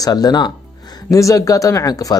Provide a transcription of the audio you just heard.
ኣለና። ንዘጋጠመ ዕንቅፋት።